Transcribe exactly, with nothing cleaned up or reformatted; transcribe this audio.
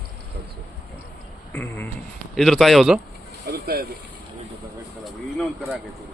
ಇದ್ರ ತಾಯಿ ಯಾವುದು? ಅದ್ರ ತಾಯಿ ಅದು ರೆಡ್ ಕಲರ್. ಇನ್ನೊಂದು ಕರ ಆಗೈತೆ.